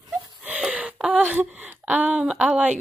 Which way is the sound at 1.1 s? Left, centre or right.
Right.